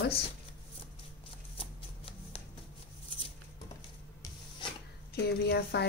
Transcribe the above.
Okay, we have 5.